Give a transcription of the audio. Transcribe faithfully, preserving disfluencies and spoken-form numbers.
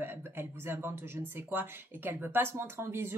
Elle vous invente je ne sais quoi et qu'elle veut pas se montrer en visio.